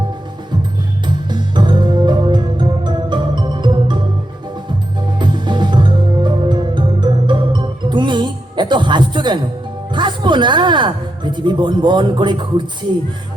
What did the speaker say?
তুমি এত হাসছো কেন? হাসবো না, পৃথিবী বন বন করে ঘুরছে।